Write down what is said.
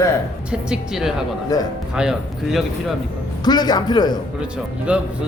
채찍질을 하거나 네. 과연 근력이 필요합니까? 근력이 안 필요해요. 그렇죠. 이거 무슨